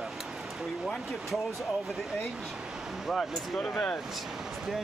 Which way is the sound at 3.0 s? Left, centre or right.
Centre.